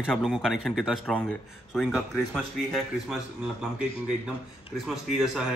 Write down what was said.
आप लोगों को कनेक्शन कितना स्ट्रांग है। सो इनका क्रिसमस ट्री है, क्रिसमस मतलब प्लम केक इनका एकदम क्रिसमस ट्री जैसा है।